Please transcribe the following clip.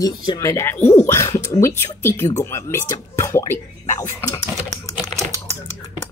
Get some of that. Ooh, what you think you going, Mr. Party Mouth?